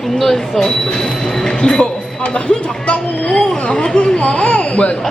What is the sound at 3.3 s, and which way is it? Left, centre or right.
Speech, left.